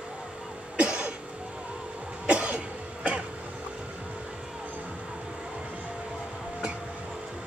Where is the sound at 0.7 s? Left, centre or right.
Right.